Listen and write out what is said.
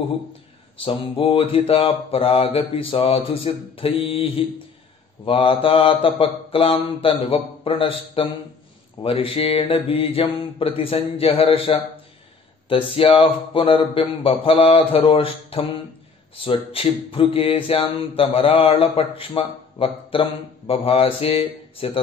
సంబోధితా ప్రాగపి సాధుసిద్ధైః వాతాతపక్లాంతమివ ప్రణష్టం వర్షేణ బీజం ప్రతి సంజహర్ష తస్యాః పునర్బింబఫలాధరోష్ఠం స్వక్షిభ్రుకేశాంతమరాళపక్ష్మ వక్త్రం బభాసే.